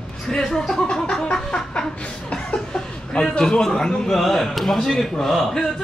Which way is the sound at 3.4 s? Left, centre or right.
Centre.